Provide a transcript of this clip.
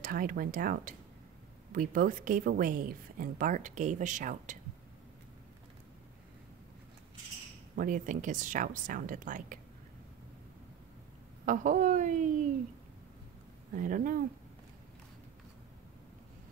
Tide went out, we both gave a wave and Bart gave a shout. What do you think his shout sounded like? Ahoy! I don't know.